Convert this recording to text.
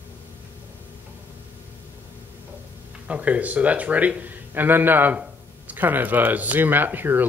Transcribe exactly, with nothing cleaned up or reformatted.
Okay, so that's ready. And then uh, let's kind of uh, zoom out here a